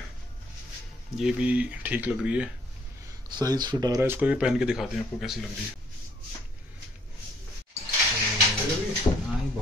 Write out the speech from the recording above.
ये भी ठीक लग रही है, साइज़ फिट आ रहा है। इसको भी पहन के दिखाते हैं आपको कैसी लग रही है।